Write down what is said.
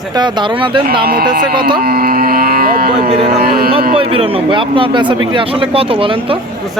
একটা ধারণা দেন, দাম উঠেছে কত? 90 92। 90 92। আপনার বেচা বিক্রি আসলে কত বলেন তো?